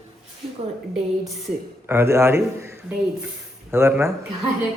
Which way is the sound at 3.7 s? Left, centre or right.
Centre.